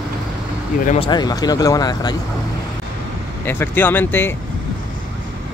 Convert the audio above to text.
Y veremos a ver, imagino que lo van a dejar allí. Efectivamente.